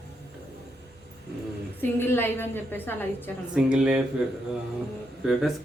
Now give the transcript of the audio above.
Single live అని చెప్పేసి అలా ఇచ్చారు. Single layer foetus.